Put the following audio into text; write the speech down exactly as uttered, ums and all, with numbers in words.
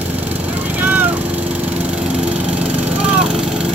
Here we go! Oh!